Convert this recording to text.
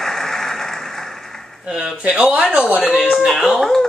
Okay, oh, I know what it is now.